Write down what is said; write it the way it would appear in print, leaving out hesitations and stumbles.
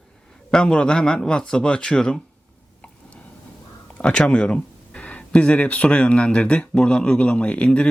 Ben burada hemen WhatsApp'ı açıyorum. Açamıyorum. Bizleri App Store'a yönlendirdi. Buradan uygulamayı indiriyoruz.